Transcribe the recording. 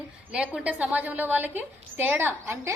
లేకుంటే సమాజంలో వాళ్ళకి తేడా అంటే.